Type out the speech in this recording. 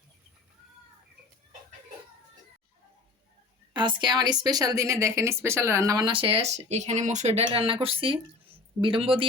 আজকে আমার স্পেশাল দিনে দেখেন স্পেশাল রান্নাবান্না শেষ। এখানে মসুর ডাল রান্না করছি বিলম্ব দিয়ে।